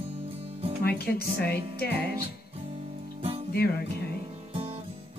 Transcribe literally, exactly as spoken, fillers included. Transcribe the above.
My kids say, "Dad, they're okay."